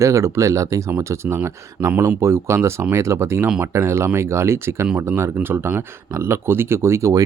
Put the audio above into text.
விறகடுப்பில் எல்லாத்தையும் சமைச்சு வச்சுருந்தாங்க. நம்மளும் போய் உட்கார்ந்த சமயத்தில் பார்த்திங்கன்னா மட்டன் எல்லாமே காலி, சிக்கன் மட்டும்தான் இருக்குன்னு சொல்லிட்டாங்க. நல்லா கொதிக்க கொதிக்க ஒயிட்.